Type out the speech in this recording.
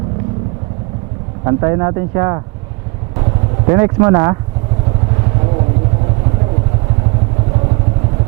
Antayin natin siya. Tinext mo na?